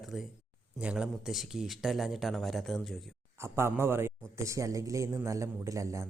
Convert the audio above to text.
ഞങ്ങളെ മുത്തശ്ശിക്ക് ഇഷ്ടമല്ലാഞ്ഞിട്ടാണ് വരാത്തതെന്ന് ചോദിക്കും. അപ്പം അമ്മ പറയും, മുത്തശ്ശി അല്ലെങ്കിലേ ഇന്ന് നല്ല മൂഡിലല്ല.